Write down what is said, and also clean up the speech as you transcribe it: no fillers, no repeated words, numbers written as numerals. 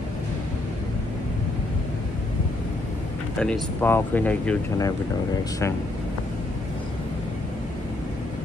And it's Paul Phoenix YouTube channel video reaction.